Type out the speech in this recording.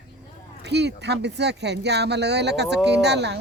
พี่ทำเป็นเสื้อแขนยาวมาเลย แล้วก็สกรีนด้านหลัง